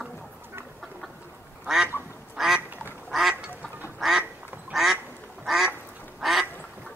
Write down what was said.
(no speech)